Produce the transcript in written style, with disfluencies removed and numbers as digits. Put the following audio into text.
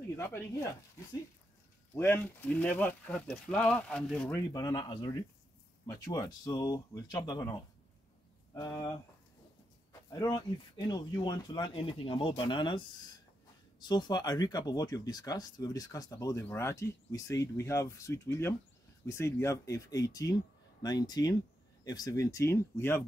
Is happening here, you see, when we never cut the flower and the already banana has already matured. So we'll chop that one off. I don't know if any of you want to learn anything about bananas. So far, a recap of what we've discussed. We've discussed about the variety. We said we have Sweet William. We said we have F18, 19, F17. We have